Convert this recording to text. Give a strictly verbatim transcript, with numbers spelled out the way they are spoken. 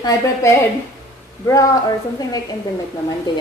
I prepared bra or something like intimate naman kaya.